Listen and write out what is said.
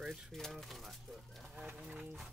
Fridge for y'all. I'm not sure if I have any.